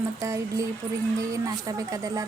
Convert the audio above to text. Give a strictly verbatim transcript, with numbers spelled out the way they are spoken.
ಮತ್ತು ಇಡ್ಲಿ, ಪೂರಿ, ಹಿಂಗೆ ಏನು ನಾಷ್ಟ ಬೇಕು ಅದೆಲ್ಲ.